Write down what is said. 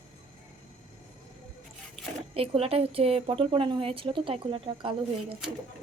এই খোলাটাই হচ্ছে পটল পোড়ানো হয়েছিল, তো তাই খোলাটা কালো হয়ে গেছে।